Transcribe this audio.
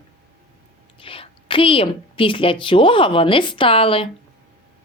Ким після цього вони стали?